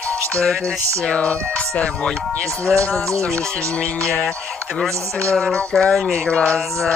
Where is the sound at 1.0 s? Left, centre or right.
Centre.